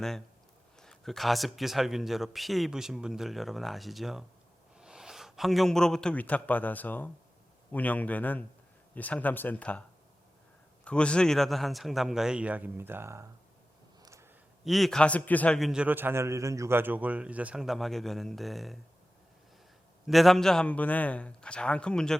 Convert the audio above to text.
그 가습기 살균제로 피해 입으신 분들 여러분 아시죠? 환경부로부터 위탁받아서 운영되는 이 상담센터, 그곳에서 일하던 한 상담가의 이야기입니다. 이 가습기 살균제로 자녀를 잃은 유가족을 이제 상담하게 되는데, 내담자 한 분의 가장 큰 문제.